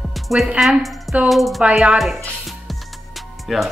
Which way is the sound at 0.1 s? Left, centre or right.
Centre.